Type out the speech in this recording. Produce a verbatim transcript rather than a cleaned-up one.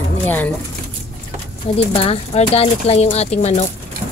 Ayan. O, diba? Organic lang yung ating manok.